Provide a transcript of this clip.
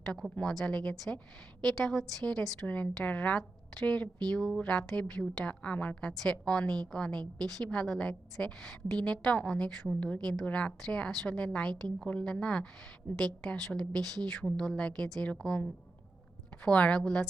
খুব মজা লেগেছে। এটা হচ্ছে রেস্টুরেন্টটার রাত্রের ভিউ। রাতের ভিউটা আমার কাছে অনেক অনেক বেশি ভালো লাগছে। দিনেরটাও অনেক সুন্দর, কিন্তু রাত্রে আসলে লাইটিং করলে না দেখতে আসলে বেশি সুন্দর লাগে, যেরকম ফোয়ারাগুলা।